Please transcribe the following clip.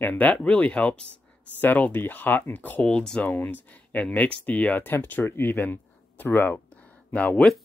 And that really helps settle the hot and cold zones and makes the temperature even throughout. Now with